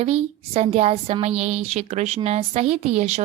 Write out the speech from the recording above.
સંધ્યા સમયે શ્રી કૃષ્ણ સહિત.